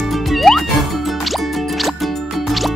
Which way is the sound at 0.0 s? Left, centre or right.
Centre.